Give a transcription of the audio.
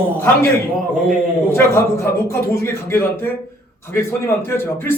관객이. 오. 제가 녹화 도중에 관객 선임한테 제가 필수.